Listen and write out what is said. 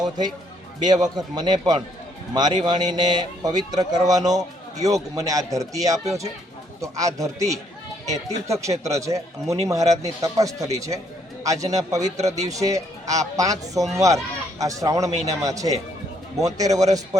થઈ. બે વખત મને પણ મારી વાણીને પવિત્ર કરવાનો યોગ મને આ ધરતીએ આપ્યો છે. તો આ ધરતી એ તીર્થક્ષેત્ર છે, મુનિ મહારાજની તપસ્થલી છે. આજના પવિત્ર દિવસે આ 5 સોમવાર આ શ્રાવણ મહિનામાં છે. 72 વર્ષ.